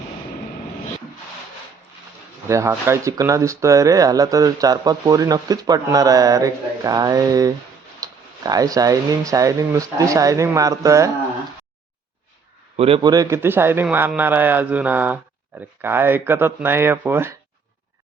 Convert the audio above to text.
अरे हा काय चिकना दिसतोय रे, ह्याला तर चार पाच पोरी नक्कीच पटणार आहे. अरे काय काय शायनिंग शायनिंग, नुसती शायनिंग मारतोय. पुरे पुरे, किती शायनिंग मारणार आहे अजून हा? अरे काय ऐकतच नाही पोर.